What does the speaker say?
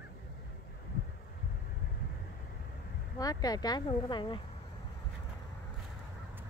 Quá trời trái luôn các bạn ơi.